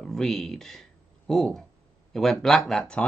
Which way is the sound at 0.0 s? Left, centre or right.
Centre.